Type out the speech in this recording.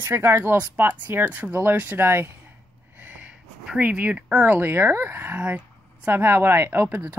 Disregard the little spots here. It's from the lotion I previewed earlier. Somehow when I opened the